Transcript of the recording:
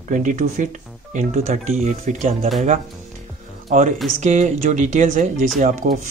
22 feet into 38 feet के अंदर रहेगा। और इसके जो डिटेल्स है, जैसे आपको